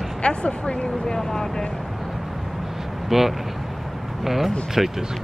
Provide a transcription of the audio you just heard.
That's a free museum all day. But I'm gonna take this.